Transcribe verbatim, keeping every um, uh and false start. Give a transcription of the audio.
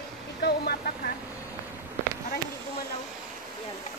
Ikaw umapak ha. Para hindi gumalaw. Yan.